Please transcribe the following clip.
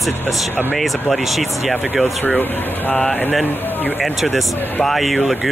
A maze of bloody sheets that you have to go through, and then you enter this bayou lagoon.